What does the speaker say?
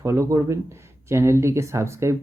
Follow করবেন, চ্যানেলটিকে subscribe.